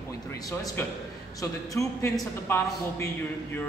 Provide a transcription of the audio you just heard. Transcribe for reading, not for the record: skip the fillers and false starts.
3, so it's good. So the two pins at the bottom will be your